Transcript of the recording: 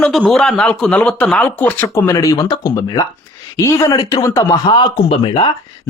ಇನ್ನೊಂದು 104 44 ವರ್ಷಕ್ಕೊಮ್ಮೆ ನಡೆಯುವಂತ ಕುಂಭಮೇಳ. ಈಗ ನಡೀತಿರುವಂತಹ ಮಹಾ ಕುಂಭಮೇಳ.